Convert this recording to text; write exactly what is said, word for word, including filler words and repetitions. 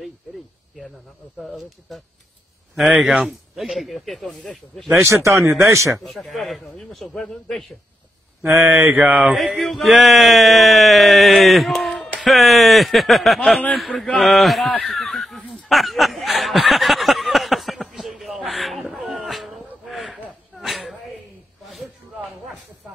Peraí, peraí. Yeah, não, não. Ele tá, ele tá. There you go. Deixa. Ok, Tony, deixa. Deixa, Deixa, Tony, deixa. Deixa as pernas, não. Eu não sou guarda, deixa. There you go. Yay! Hey! Mal empregado, caraca, que eu tenho que fazer um. Você não pisa em grau, meu. Ei, pá, vou chorar, eu acho que.